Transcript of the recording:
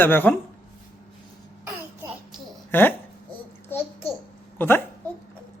যাবে এখন? হ্যাঁ, কোথায়?